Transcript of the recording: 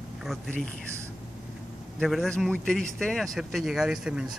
Rodríguez. De verdad es muy triste hacerte llegar este mensaje.